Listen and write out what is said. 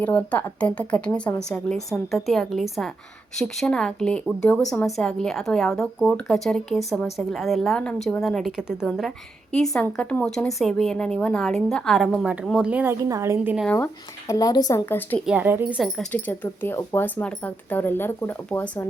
ಇರುವಂಥ ಅತ್ಯಂತ ಕಠಿಣ ಸಮಸ್ಯೆ ಆಗಲಿ, ಸಂತತಿ ಆಗಲಿ, ಶಿಕ್ಷಣ ಆಗಲಿ, ಉದ್ಯೋಗ ಸಮಸ್ಯೆ ಆಗಲಿ, ಅಥವಾ ಯಾವುದೋ ಕೋರ್ಟ್ ಕಚೇರಿ ಕೇಸ್ ಸಮಸ್ಯೆ ಆಗಲಿ, ಅದೆಲ್ಲ ನಮ್ಮ ಜೀವನದಾಗ ನಡೀಕತ್ತಿದ್ದು ಅಂದ್ರೆ ಈ ಸಂಕಟ ಮೋಚನೆ ಸೇವೆಯನ್ನು ನೀವು ನಾಳಿಂದ ಆರಂಭ ಮಾಡಿರಿ. ಮೊದಲನೇದಾಗಿ ನಾಳಿನ ದಿನ ನಾವು ಎಲ್ಲರೂ ಸಂಕಷ್ಟಿ, ಯಾರ್ಯಾರಿಗೆ ಸಂಕಷ್ಟಿ ಚತುರ್ಥಿ ಉಪವಾಸ ಮಾಡೋಕ್ಕಾಗ್ತೈತೆ ಅವರೆಲ್ಲರೂ ಕೂಡ ಉಪವಾಸವನ್ನು.